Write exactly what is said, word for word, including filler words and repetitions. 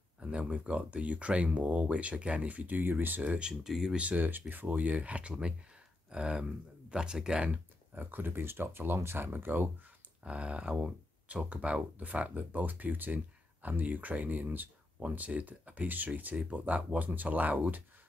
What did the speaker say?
And then we've got the Ukraine war, which again, if you do your research, and do your research before you heckle me, um, that again uh, could have been stopped a long time ago. Uh, I won't talk about the fact that both Putin and the Ukrainians wanted a peace treaty, but that wasn't allowed.